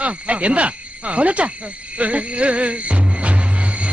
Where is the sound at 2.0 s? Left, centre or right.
Right.